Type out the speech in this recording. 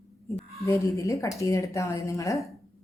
ഇതേ രീതിയിൽ കട്ട് ചെയ്തെടുത്താൽ മതി നിങ്ങൾ.